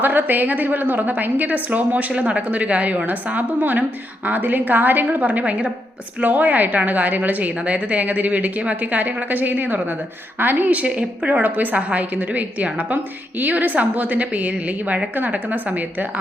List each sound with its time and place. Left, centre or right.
0.0 s a woman's voice: right